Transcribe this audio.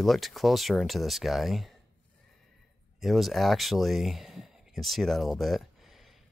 Looked closer into this guy, it was actually, you can see that a little bit.